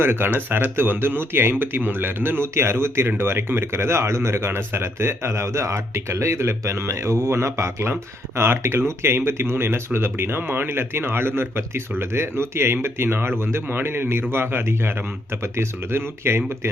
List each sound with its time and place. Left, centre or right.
0.0 s a man's voice: right